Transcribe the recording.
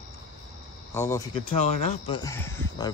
I don't know if you can tell or not, but my